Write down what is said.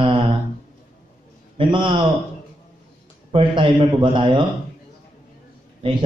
May mga first timer po ba tayo? May isa.